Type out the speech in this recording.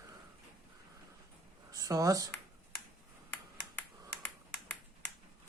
Sauce.